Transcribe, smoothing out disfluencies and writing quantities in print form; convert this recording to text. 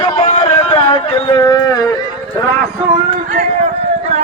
একবার দেখলে রাসূলকে।